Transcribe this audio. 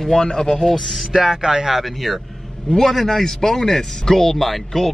One of a whole stack I have in here. What a nice bonus. Gold mine, gold.